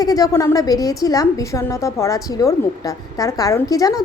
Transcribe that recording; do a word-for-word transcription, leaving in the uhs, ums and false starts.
থেকে যখন আমরা বেরিয়েছিলাম, বিষণ্ণতা ভরা ছিল ওর মুখটা। তার কারণ কি জানো?